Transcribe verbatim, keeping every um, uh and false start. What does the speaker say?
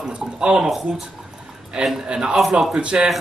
En het komt allemaal goed. En, en na afloop kunt zeggen.